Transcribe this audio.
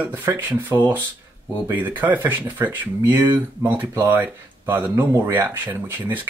The friction force will be the coefficient of friction mu multiplied by the normal reaction, which in this